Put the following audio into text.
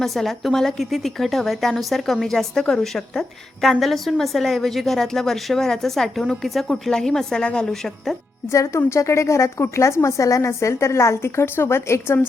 मसाला तुम्हाला किती तिखट हवा आहे त्यानुसार कमी जास्त करू शकतात. कांदा लसूण मसाल्याऐवजी घरातला वर्षभराचा साठवणुकीचा कुठलाही मसाला घालू शकतात. जर तुमच्याकडे घरात कुठलाच मसाला नसेल तर लाल तिखटसोबत 1 चमचा.